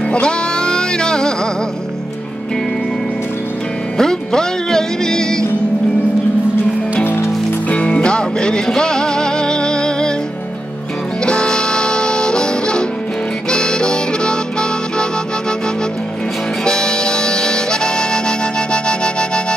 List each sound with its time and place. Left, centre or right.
0.1 s music: centre
4.0 s music: centre
7.6 s music: left; by 10.1 s centre
11.2 s music: centre
16.6 s harmonica: centre